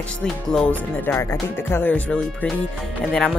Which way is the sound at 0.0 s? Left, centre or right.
Centre.